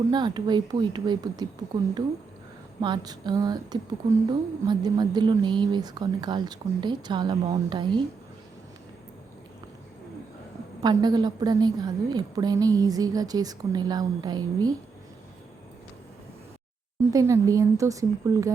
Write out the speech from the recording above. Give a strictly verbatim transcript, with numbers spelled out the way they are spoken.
అటువైపు ఇటువైపు తిప్పుకుంటూ మార్చు తిప్పుకుంటూ మధ్య మధ్యలో నెయ్యి వేసుకొని కాల్చుకుంటే చాలా బాగుంటాయి. పండగలప్పుడనే కాదు, ఎప్పుడైనా ఈజీగా చేసుకునేలా ఉంటాయి ఇవి. అంతేనండి, ఎంతో సింపుల్గా.